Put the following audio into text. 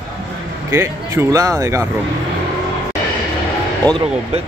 Qué chulada de carro. Otro Corvette.